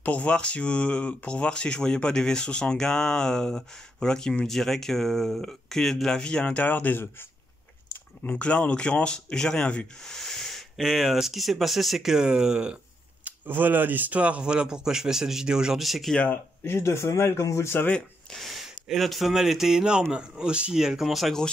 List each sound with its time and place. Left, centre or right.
0.0 s speech: left; by 6.2 s centre
6.2 s speech: centre; by 7.2 s left
8.2 s speech: left
10.1 s snort: centre
10.8 s speech: centre
13.2 s speech: right; by 16.2 s centre
16.3 s speech: left
18.3 s speech: centre